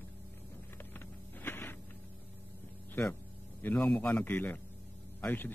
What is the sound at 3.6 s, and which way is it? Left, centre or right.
A man's voice, left.